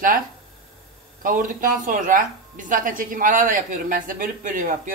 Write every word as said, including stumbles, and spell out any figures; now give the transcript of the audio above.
Kavurduktan sonra biz zaten çekim ara ara yapıyorum ben size, bölüp bölüp yapıyorum.